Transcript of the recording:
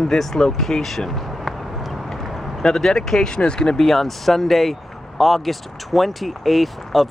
This location. Now the dedication is going to be on Sunday, August 28th of